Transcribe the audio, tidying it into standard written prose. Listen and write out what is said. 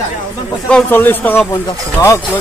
অকল 40 টকা, 50 টকা। আহক।